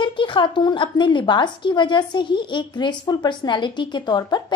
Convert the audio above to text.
की खातून अपने लिबास की वजह से ही एक ग्रेसफुल पर्सनैलिटी के तौर पर।